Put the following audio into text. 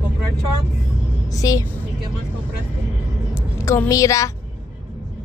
¿Comprar charms? Sí. ¿Y qué más compraste? Comida.